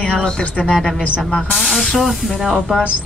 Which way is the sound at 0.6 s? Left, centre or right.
Left.